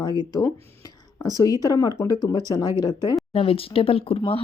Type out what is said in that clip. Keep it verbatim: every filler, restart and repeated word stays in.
ಆಗಿತ್ತು. ಸೊ ಈ ಥರ ಮಾಡಿಕೊಂಡ್ರೆ ತುಂಬ ಚೆನ್ನಾಗಿರುತ್ತೆ. ವೆಜಿಟೇಬಲ್ ಕುರ್ಮಾ.